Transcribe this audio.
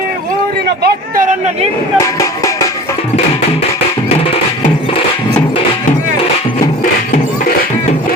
ಊರಿನ ಭಕ್ತರನ್ನ ನಿನ್ನ.